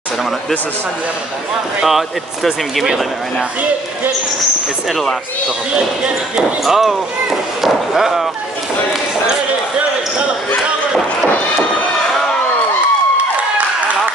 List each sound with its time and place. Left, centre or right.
1.9 s speech: centre
5.7 s speech: right
6.6 s speech: centre